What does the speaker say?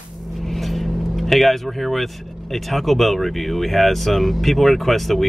Hey guys, we're here with a Taco Bell review. We had some people request that we